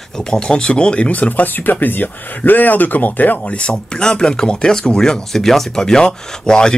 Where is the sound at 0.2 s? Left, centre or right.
Centre.